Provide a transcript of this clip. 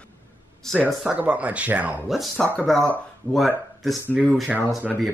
So yeah, let's talk about my channel. Let's talk about what this new channel is going to be